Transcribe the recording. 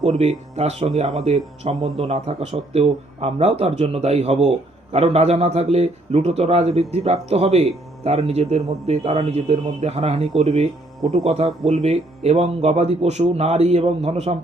করবে, তার সঙ্গে আমাদের সম্বন্ধ না থাকা সত্ত্বেও আমরাও তার জন্য দায়ী হব। কারণ রাজা না থাকলে লুটতরাজ বৃদ্ধিপ্রাপ্ত হবে। তারা নিজেদের মধ্যে হানাহানি করবে, কটু কথা বলবে এবং গবাদি পশু, নারী এবং ধনসম্পদ।